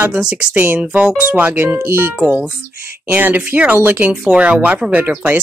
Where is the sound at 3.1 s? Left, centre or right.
Right.